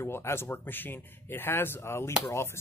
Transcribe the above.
Well as a work machine. It has LibreOffice.